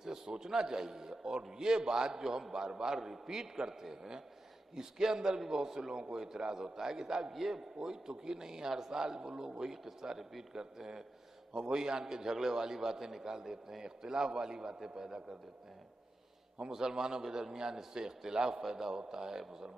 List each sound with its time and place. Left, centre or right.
0.0 s a man's voice: centre
4.7 s a man's voice: centre
16.7 s a man's voice: centre